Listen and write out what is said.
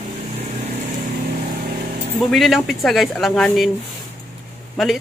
Bumili ng pizza guys, alanganin. Maliit.